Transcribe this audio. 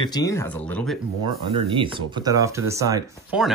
15 has a little bit more underneath, so we'll put that off to the side for now.